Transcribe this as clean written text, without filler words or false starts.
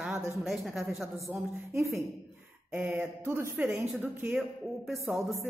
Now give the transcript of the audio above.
As mulheres têm a cara fechada, os homens, enfim. É tudo diferente do que o pessoal do